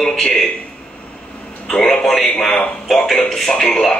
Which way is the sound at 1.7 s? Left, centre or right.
Centre.